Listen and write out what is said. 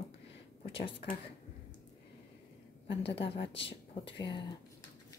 Po ciastkach będę dawać po dwie.